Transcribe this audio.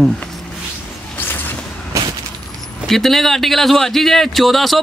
कितने का आर्टिकल है सुभाष जी ये? 1400।